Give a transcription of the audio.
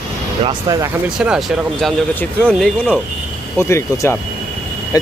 রাস্তায় দেখা মিলছে না সেরকম যানজটের চিত্র, নেই কোনো অতিরিক্ত চাপ।